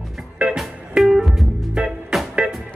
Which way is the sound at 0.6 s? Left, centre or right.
Centre.